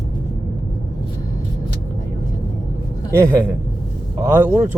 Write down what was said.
빨리 오셨네요. 예. 아, 오늘.